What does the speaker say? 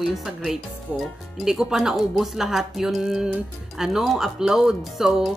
Yung sa grapes ko. Hindi ko pa naubos lahat yun, ano, upload. So,